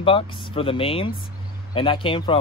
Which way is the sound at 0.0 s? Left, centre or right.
Centre.